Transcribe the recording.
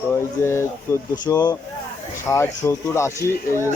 তো এই যে 1460, 70, 80 এই।